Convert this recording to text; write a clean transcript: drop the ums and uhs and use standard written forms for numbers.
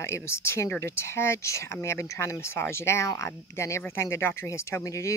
It was tender to touch. I mean, I've been trying to massage it out. I've done everything the doctor has told me to do.